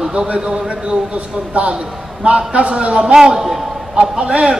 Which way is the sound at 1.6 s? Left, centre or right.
Right.